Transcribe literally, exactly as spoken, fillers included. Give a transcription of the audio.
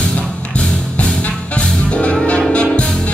(no speech)